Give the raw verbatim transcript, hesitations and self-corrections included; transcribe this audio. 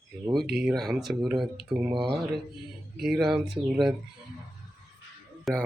Yogi Ram Surat Kumar, Yogi Ram Surat.